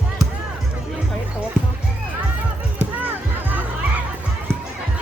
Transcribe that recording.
ถอยตกเนาะ